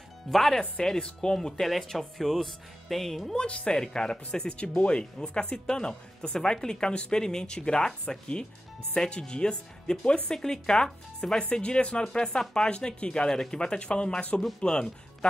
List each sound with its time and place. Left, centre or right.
0.3 s speech: centre
1.0 s speech: centre
1.7 s speech: centre
3.3 s speech: left